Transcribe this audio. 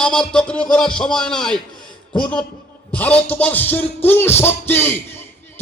আমার তকরির করার সময় নাই। কোন ভারতবর্ষের কোন শক্তি।